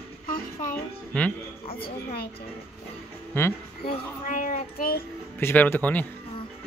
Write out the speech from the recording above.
Fishy fire मात्रै खुवाउने?